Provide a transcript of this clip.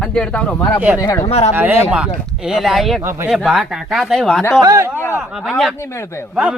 અંધેડ તાવરો મારા બોને હેડો. અમારા અરે એ લા એ ભા કાકા તઈ વાતો. ના, નહીં મેળ ભાઈ. બા.